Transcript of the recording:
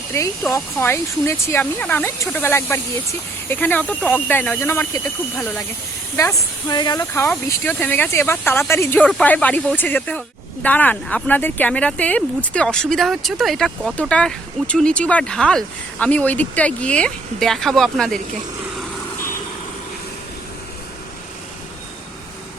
ক্ষেত্রেই টক হয় শুনেছি আমি, আর অনেক ছোটোবেলা একবার গিয়েছি, এখানে অত টক দেয় না, ওই জন্য আমার খেতে খুব ভালো লাগে। ব্যাস হয়ে গেল খাওয়া, বৃষ্টিও থেমে গেছে, এবার তাড়াতাড়ি জোর পায়ে বাড়ি পৌঁছে যেতে হবে। দাঁড়ান, আপনাদের ক্যামেরাতে বুঝতে অসুবিধা হচ্ছে তো এটা কতটা উঁচু নিচু বা ঢাল, আমি ওই দিকটায় গিয়ে দেখাবো আপনাদেরকে।